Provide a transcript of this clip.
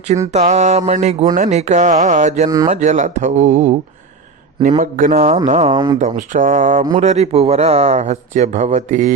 చింతామణిగుణనికా జన్మజలధౌ నిమగ్నానాం దంష్ట్రామురరిపువరాహస్య భవతి.